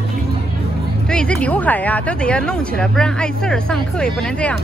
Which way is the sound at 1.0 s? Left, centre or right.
Centre.